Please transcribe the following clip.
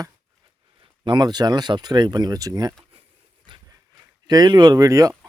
நமது சேனலை சப்ஸ்கிரைப் பண்ணி வச்சுக்கோங்க. டெய்லி ஒரு வீடியோ.